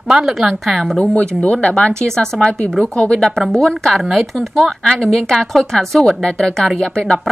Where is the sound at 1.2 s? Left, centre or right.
Left.